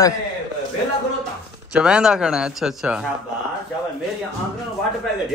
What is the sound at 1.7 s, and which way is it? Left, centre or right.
Speech, centre.